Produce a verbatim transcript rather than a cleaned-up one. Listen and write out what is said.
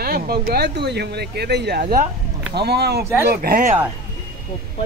बउआ तू हमने कह दे राजा। हम पूरा गए आए।